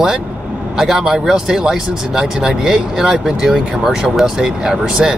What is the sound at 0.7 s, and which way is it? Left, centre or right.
Speech, centre.